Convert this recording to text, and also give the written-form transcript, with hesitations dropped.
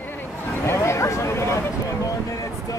All right, everybody, we got 10 more minutes.